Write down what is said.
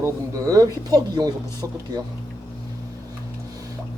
여러분들 휘퍼기 이용해서 무수 섞을게요.